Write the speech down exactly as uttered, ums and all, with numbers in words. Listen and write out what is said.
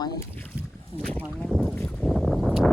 อย หอยแมงภู่